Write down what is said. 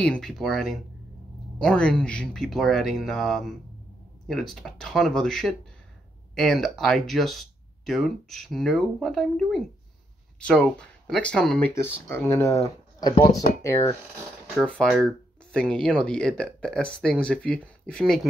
And people are adding orange, and people are adding, you know, just a ton of other shit. And I just don't know what I'm doing. So the next time I make this, I bought some air purifier thingy, you know, the S things. If you make